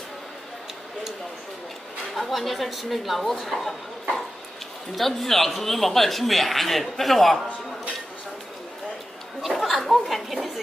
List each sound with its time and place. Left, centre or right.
2.1 s speech: centre
4.9 s speech: centre
9.6 s a sound: centre
10.0 s speech: centre